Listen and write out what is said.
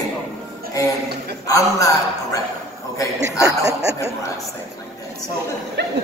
And I'm not a rapper, okay? I don't memorize things like that. So.